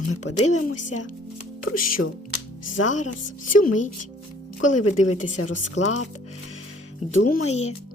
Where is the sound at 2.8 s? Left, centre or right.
Left.